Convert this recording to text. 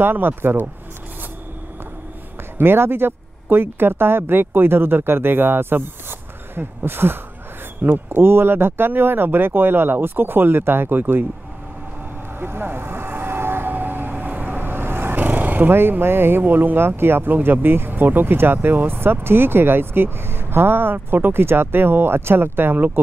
मत करो। मेरा भी जब कोई करता है ब्रेक को इधर उधर कर देगा सब, वो वाला ढक्कन जो है ना ब्रेक ऑयल वाला, उसको खोल देता है कोई कोई। कितना है इसमें? तो भाई मैं यही बोलूँगा कि आप लोग जब भी फ़ोटो खिंचाते हो सब ठीक है गाइस कि हाँ फ़ोटो खिंचाते हो अच्छा लगता है हम लोग को।